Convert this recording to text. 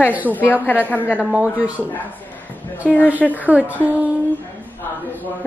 快速，不要拍到他们家的猫就行。这个是客厅。